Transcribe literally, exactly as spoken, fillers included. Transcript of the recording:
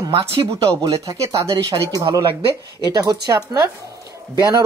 মাছি বুটাও বলে থাকে, তাদের এই শাড়িটি ভালো লাগবে। এটা হচ্ছে আপনার ব্যানার।